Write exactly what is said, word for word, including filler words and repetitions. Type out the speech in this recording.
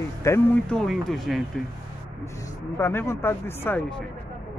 Eita, é muito lindo, gente. Não dá nem vontade de sair, gente.